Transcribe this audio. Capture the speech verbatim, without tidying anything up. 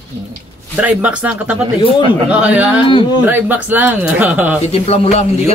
Drive Max lang katapat eh. Yun. Oh, yeah. Drive Max lang. Titimpla mo lang, hindi ka.